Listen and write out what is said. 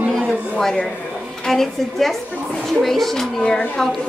Need of water. And it's a desperate situation there, health.